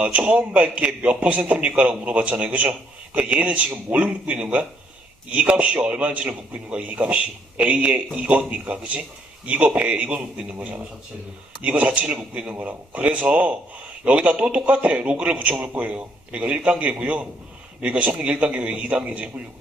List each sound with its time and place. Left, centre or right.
0.0 s a man's voice: right